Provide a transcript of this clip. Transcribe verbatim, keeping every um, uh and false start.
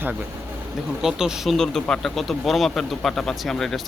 থাকবে। দেখুন কত সুন্দর দোপাট্টা, কত বড় মাপের দোপাট্টা পাচ্ছি আমরা এই ড্রেসটা।